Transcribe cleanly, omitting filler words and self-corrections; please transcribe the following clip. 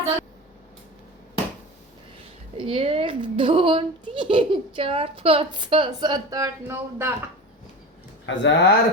1, 2, 3, 4, 5, 6, 7, 8, 9, 10. हजार.